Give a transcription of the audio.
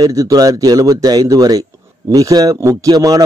1975 வரை மிக முக்கியமான.